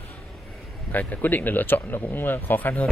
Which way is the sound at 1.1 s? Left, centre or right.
Left.